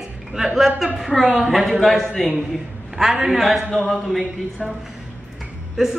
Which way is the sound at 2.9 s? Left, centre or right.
Centre.